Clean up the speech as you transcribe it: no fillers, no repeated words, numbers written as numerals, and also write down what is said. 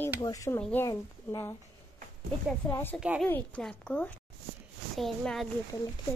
Washroom आई है, मैं इतना फ्रेश हो कह रही हूँ इतना आपको। मैं आ गई टॉयलेट।